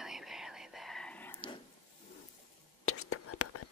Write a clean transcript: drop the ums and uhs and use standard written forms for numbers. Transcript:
Barely there. Just a little bit.